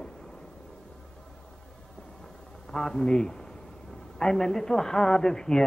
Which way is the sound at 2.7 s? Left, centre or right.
Centre.